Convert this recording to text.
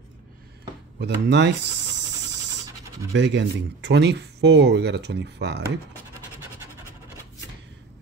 With a nice big ending. 24, we got a 25.